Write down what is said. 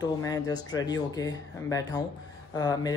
तो मैं just ready होके बैठा हूँ। मेरे।